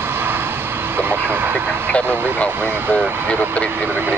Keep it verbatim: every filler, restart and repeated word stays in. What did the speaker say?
The motion six Charlie Lima, wind uh, zero three zero degrees.